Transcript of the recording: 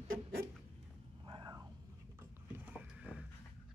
Wow.